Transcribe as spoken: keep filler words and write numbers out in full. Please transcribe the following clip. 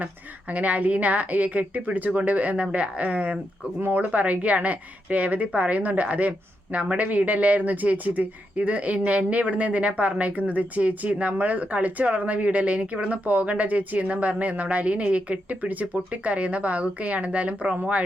അങ്ങനെ അലീന കെട്ടിപ്പിടിച്ചുകൊണ്ട് നമ്മുടെ മോള് പറയുകയാണ്, രേവതി പറയുന്നുണ്ട്, അതെ നമ്മുടെ വീടല്ലായിരുന്നു ചേച്ചി ഇത്, ഇത് എന്നെ എന്നെ ഇവിടുന്ന് എന്തിനാ പറഞ്ഞേക്കുന്നത് ചേച്ചി, നമ്മൾ കളിച്ചു വളർന്ന വീടല്ലേ, എനിക്ക് ഇവിടുന്ന് പോകണ്ട ചേച്ചി എന്നും പറഞ്ഞ് നമ്മുടെ അലീനയെ കെട്ടിപ്പിടിച്ച് പൊട്ടിക്കരയുന്ന ഭാഗമൊക്കെയാണ് എന്തായാലും പ്രൊമോ.